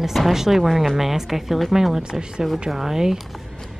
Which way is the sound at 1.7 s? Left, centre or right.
Centre.